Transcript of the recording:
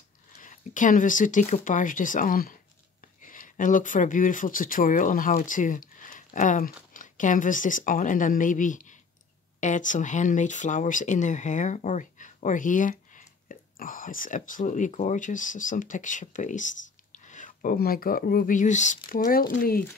Canvas to decoupage this on, and look for a beautiful tutorial on how to canvas this on, and then maybe add some handmade flowers in their hair or here. Oh, it's absolutely gorgeous. Some texture paste. Oh my god, Ruby, you spoiled me.